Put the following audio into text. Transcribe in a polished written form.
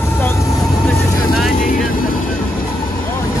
So this is your 9 a.m. Oh,